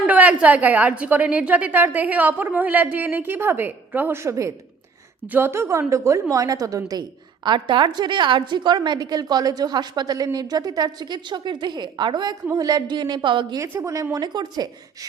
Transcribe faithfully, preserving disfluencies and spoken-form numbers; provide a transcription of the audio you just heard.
এক জায়গায় আরজি করে নির্যাতিতার দেহে অপর মহিলার ডিএনএ কিভাবে, রহস্যভেদ। যত গণ্ডগোল ময়নাতদন্তেই, আর তার জেরে আরজিকর মেডিকেল কলেজ ও হাসপাতালের নির্যাতিতার চিকিৎসকের দেহে আরও এক মহিলার ডিএনএ পাওয়া গিয়েছে বলে মনে করছে।